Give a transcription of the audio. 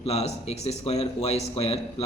Plus x square y square.